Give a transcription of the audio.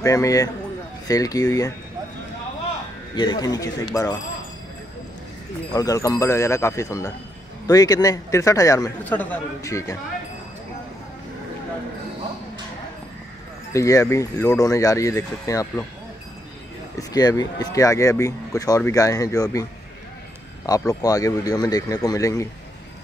रुपये में ये सेल की हुई है। ये देखें नीचे से एक बार और गलकंबल वगैरह काफ़ी सुंदर। तो ये कितने? 63,000 में। 63,000। ठीक है। तो ये अभी लोड होने जा रही है, देख सकते हैं आप लोग। इसके आगे अभी कुछ और भी गायें हैं जो अभी आप लोग को आगे वीडियो में देखने को मिलेंगी।